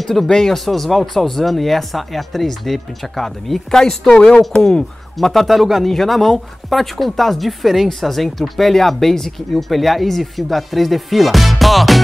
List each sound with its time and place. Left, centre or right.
0.0 s speech: centre
5.2 s speech: centre